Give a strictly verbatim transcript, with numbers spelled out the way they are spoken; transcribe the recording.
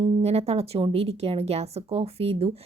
ഇങ്ങനെ തിളച്ചുകൊണ്ടിരിക്കുകയാണ്. ഗ്യാസൊക്കെ ഓഫ് ചെയ്തു.